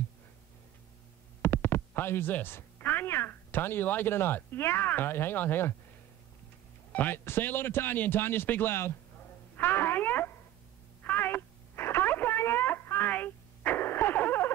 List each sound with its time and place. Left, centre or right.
1.4 s speech: left
6.9 s a man's voice: left
9.6 s a sound: left
11.1 s telephone: left